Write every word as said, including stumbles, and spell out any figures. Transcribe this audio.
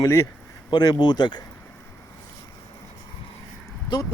Землі прибуток. Тут.